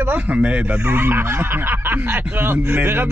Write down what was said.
Dan? Nee, dat doe ik niet, man. Nee,